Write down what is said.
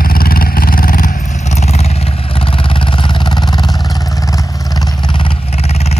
(no speech)